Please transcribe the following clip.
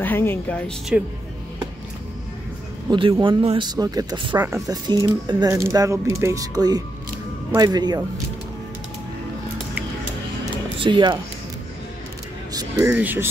Hanging guys too. We'll do one last look at the front of the theme, and then that'll be basically my video. So yeah, Spirit is just